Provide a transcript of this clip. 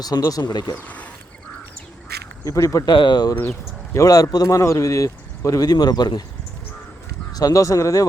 சந்தோஷம் கிடைக்காது. இப்படிப்பட்ட ஒரு எவ்வளோ அற்புதமான ஒரு விதிமுறை பாருங்கள். சந்தோஷங்கிறதே.